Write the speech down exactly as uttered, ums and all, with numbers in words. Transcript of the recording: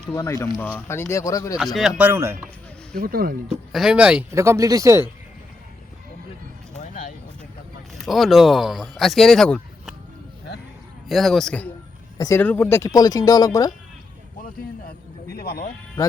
তো বানাইতাম বা। পানি দিয়ে করা করে আজকে একবারেও নাই। আচ্ছা ভাই, এটা কমপ্লিট হইছে? ও নো, আজকে এনেই থাকুন, এটা থাকুন আজকে। আচ্ছা, এটার উপর দিয়ে কি পলিথিন দেওয়া লাগবে না? পলিথিন দিলে ভালো হয়। না।